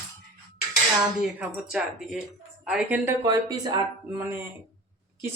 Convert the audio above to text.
চা দিয়ে খাবো, চা দিয়ে। আর এখানটা কয় পিস মানে।